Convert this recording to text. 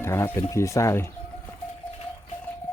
ฐานะเป็นพี่ชาย